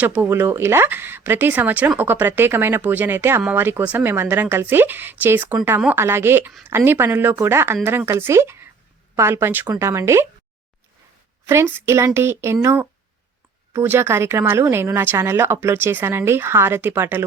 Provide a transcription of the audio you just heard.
పువ్వులు, ఇలా ప్రతి సంవత్సరం ఒక ప్రత్యేకమైన పూజనైతే అమ్మవారి కోసం మేమందరం కలిసి చేసుకుంటాము. అలాగే అన్ని పనుల్లో కూడా అందరం కలిసి పాలు పంచుకుంటామండి. ఫ్రెండ్స్, ఇలాంటి ఎన్నో పూజా కార్యక్రమాలు నేను నా ఛానల్లో అప్లోడ్ చేశానండి. హారతి పాటలు.